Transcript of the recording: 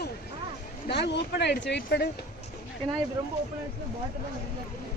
Back open ஆயிடுச்சு, wait பண்ணு. ஏன்னா இது ரொம்ப ஓப்பன் ஆயிடுச்சுன்னா பாட்டில்.